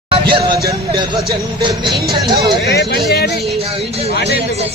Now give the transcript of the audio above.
ఎర్ర జెండెర్ర జెండె. Incoming call from GANDAREUIEXS.